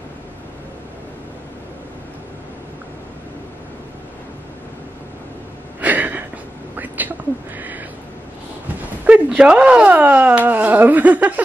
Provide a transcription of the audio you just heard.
Good job. Good job.